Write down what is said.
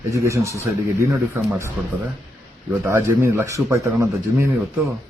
Education ಸೊಸೈಟಿಗೆ denotify ಮಾಡಿಸ್ಕೊಡ್ತಾರೆ. ಇವತ್ತು ಆ ಜಮೀನು ಲಕ್ಷ ರೂಪಾಯಿ ತಗೊಂಡಂತ ಜಮೀನು ಇವತ್ತು.